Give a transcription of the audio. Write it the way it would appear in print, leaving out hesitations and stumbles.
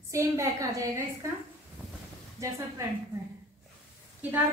Same back आ जाएगा इसका जैसा फ्रंट में है। किदार।